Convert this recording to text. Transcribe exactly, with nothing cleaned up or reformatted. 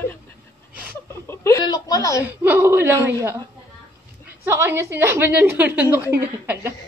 Lulok mo lang eh. Mga walang hiya. Sa kanya sinabi niya lulunok niya na lang.